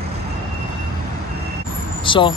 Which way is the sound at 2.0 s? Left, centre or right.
Centre.